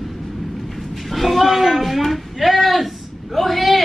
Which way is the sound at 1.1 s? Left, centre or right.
Centre.